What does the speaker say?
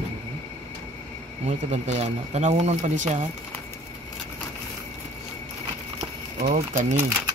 Mo ito bantayan na. Tanawonon pa ni siya ha. O kani.